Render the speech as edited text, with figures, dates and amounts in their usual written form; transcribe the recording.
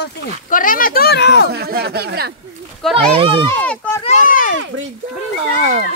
¡Corre más duro! ¡Corre! ¡Corre! ¡Brinca!